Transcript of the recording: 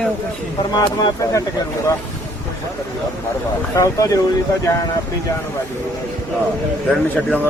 پرماتما آپے سیٹ کرو گا۔ سب توں ضروری تاں جان، اپنی جان بچ گئی۔ ہاں، دل نہیں چھڈیا۔